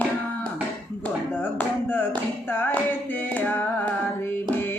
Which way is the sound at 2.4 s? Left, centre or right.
Left.